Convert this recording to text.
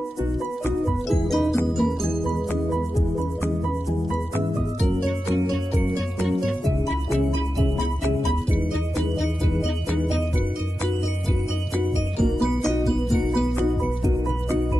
(no speech)